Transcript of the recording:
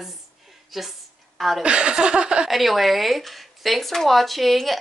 Just out of it. Anyway, thanks for watching.